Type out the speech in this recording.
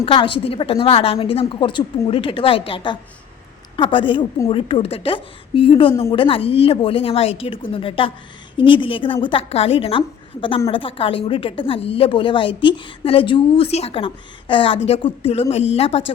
നമുക്ക് ആവശ്യത്തിന് പെട്ടെന്ന് വാടാൻ വേണ്ടി നമുക്ക് കുറച്ച് ഉപ്പും കൂടി ഇട്ടിട്ട് വഴറ്റാം കേട്ടോ. അപ്പോൾ അതേ ഉപ്പും കൂടി ഇട്ട് കൊടുത്തിട്ട് വീണ്ടും ഒന്നും കൂടെ നല്ലപോലെ ഞാൻ വഴറ്റിയെടുക്കുന്നുണ്ട് കേട്ടോ. ഇനി ഇതിലേക്ക് നമുക്ക് തക്കാളി ഇടണം. അപ്പോൾ നമ്മുടെ തക്കാളിയും കൂടി ഇട്ടിട്ട് നല്ലപോലെ വഴറ്റി നല്ല ജ്യൂസി ആക്കണം. അതിന്റെ കുത്തികളും എല്ലാ പച്ച.